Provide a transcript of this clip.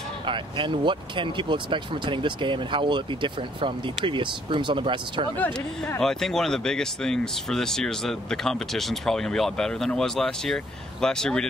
All right, and what can people expect from attending this game, and how will it be different from the previous Brooms on the Brazos tournament? Well, I think one of the biggest things for this year is that the competition's probably going to be a lot better than it was last year. Last year we did